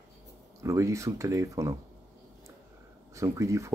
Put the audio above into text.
Lo vedi sul telefono. Sono qui di fuori.